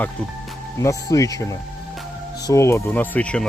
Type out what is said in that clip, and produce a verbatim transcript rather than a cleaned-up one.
Тут насичена солоду, насичена.